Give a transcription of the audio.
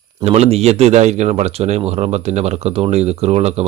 നമ്മൾ നിയ്യത്ത് ഇതായിരിക്കണം, പടച്ചോനെ മുഹറം 10-ന്റെ ബർക്കത്തുകൊണ്ട് ഈ ദിക്റുകളൊക്കെ.